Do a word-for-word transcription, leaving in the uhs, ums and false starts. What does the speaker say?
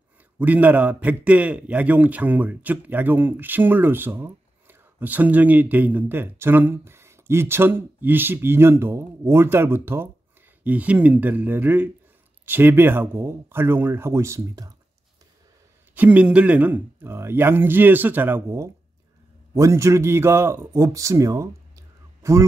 우리나라 백 대 약용작물, 즉 약용식물로서 선정이 되어 있는데, 저는 이천이십이 년도 오월 달부터 이 흰민들레를 재배하고 활용을 하고 있습니다. 흰민들레는 양지에서 자라고 원줄기가 없으며